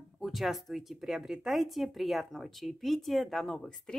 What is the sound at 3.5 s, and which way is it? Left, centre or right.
Speech, centre.